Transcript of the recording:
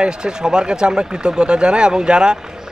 এসছে সবার কাছে আমরা কৃতজ্ঞতা জানাই এবং যারা